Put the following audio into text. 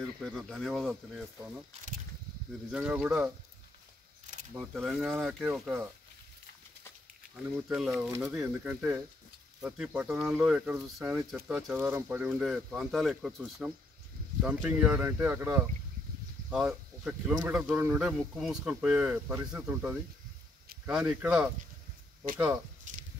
పేరు పేరున ధన్యవాదాలు తెలియజేస్తాను. ఇది నిజంగా కూడా మన తెలంగాణకే ఒక అనుమతిలా ఉన్నది. ఎందుకంటే ప్రతి పట్టణంలో ఎక్కడ చూసినా కానీ చెత్త చెదారం పడి ఉండే ప్రాంతాలు ఎక్కువ చూసినాం. డంపింగ్ యార్డ్ అంటే అక్కడ ఒక కిలోమీటర్ దూరం నుండే ముక్కు మూసుకొని పోయే పరిస్థితి ఉంటుంది. కానీ ఇక్కడ ఒక